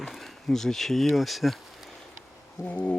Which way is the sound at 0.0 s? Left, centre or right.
Centre.